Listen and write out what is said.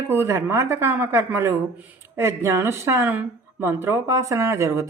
ధర్మార్థ కామకర్మలు, యజ్ఞానుష్ఠానం, మంత్రోపాసన జరుగుతాయి.